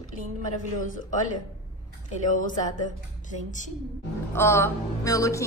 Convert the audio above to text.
Lindo, maravilhoso. Olha, ele é ousada, gente. Ó, meu lookinho.